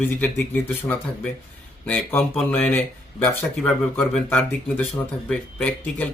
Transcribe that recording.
ভিজিটের দিক নির্দেশনা থাকবে, কম পণ্য এনে ব্যবসা কিভাবে করবেন তার দিক নির্দেশনা থাকবে, প্র্যাকটিক্যাল।